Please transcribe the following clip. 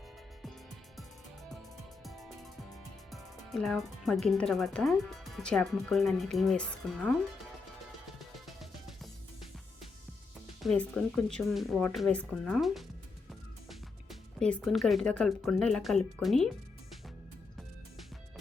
ఇలా మగ్గిన తర్వాత ఈ చేప ముక్కలను అన్నిటిని వేసుకుందాం. వేసుకొని కొంచెం వాటర్ వేసుకుందాం. వేసుకొని గరిటెతో కలుపుకుండా ఇలా కలుపుకొని.